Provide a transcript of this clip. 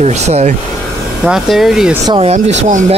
So right there it is. Sorry, I'm just wanting back.